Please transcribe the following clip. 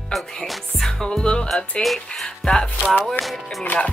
Okay, so a little update. That flower, I mean that